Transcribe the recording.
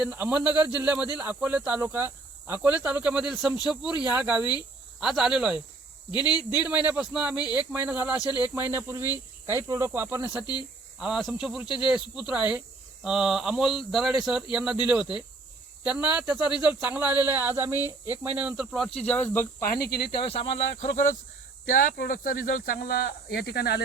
अहमदनगर जिल्ह्यामधील अकोले तालुक्यामधील समशेरपूर ह्या गावी आज आलेलो आहे. गेली 1.5 महिन्यापासून आम्ही, एक महिना झाला असेल, एक महिन्यापूर्वी काही प्रोडक्ट वापरण्यासाठी समशेरपूरचे जे सुपुत्र आहे अमोल दराडे सर यांना दिले होते. त्यांना त्याचा रिझल्ट चांगला आलेला आहे. आज आम्ही एक महिन्यानंतर प्लॉटची ज्यावेळेस पाहणी केली, त्यावेळेस आम्हाला खरोखरच त्या प्रोडक्टचा रिझल्ट चांगला या ठिकाणी आलेला.